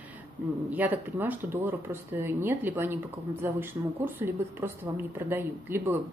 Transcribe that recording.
Я так понимаю, что долларов просто нет, либо они по какому-то завышенному курсу, либо их просто вам не продают, либо